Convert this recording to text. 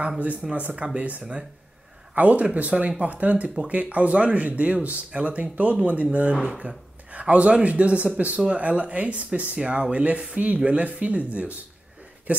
Isso na nossa cabeça, né? A outra pessoa é importante porque, aos olhos de Deus, ela tem toda uma dinâmica. Aos olhos de Deus, essa pessoa ela é especial, ela é filho, ela é filha de Deus. Que